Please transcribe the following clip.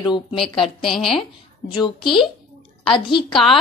रूप में करते हैं, जो कि अधिकार।